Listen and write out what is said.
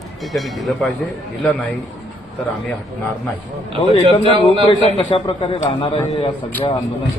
ते त्यांनी दिलं पाहिजे. दिलं नाही तर आम्ही हटणार नाही. भाऊ, एकंदर रूपरेषा कशा प्रकारे राहणार आहे या सगळ्या आंदोलनाच्या?